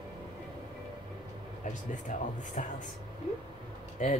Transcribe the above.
I just missed out all the styles. And